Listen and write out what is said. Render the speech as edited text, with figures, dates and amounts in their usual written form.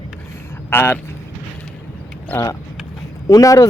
আর উনারও।